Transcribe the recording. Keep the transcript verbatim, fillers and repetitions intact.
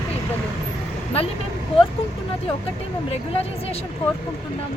ఇవ్వలేదు. మళ్ళీ మేము కోరుకుంటున్నది ఒకటే, మేము రెగ్యులరైజేషన్ కోరుకుంటున్నాము.